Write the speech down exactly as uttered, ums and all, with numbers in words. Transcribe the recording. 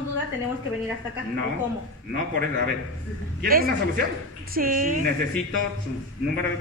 Duda, tenemos que venir hasta acá. No. ¿O cómo? No, por eso, a ver. ¿Quieren Es- una solución? Sí. Necesito su número de